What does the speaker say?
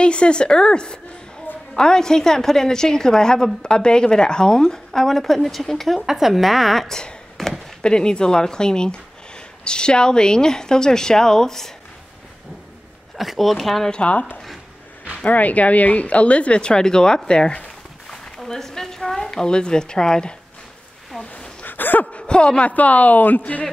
Oasis Earth. I might take that and put it in the chicken coop. I have a bag of it at home I want to put in the chicken coop. That's a mat, but it needs a lot of cleaning. Shelving. Those are shelves. An old countertop. All right, Gabby, Elizabeth tried to go up there. Elizabeth tried? Elizabeth tried. Hold my phone. Did it